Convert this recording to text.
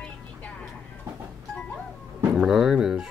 Number 9 is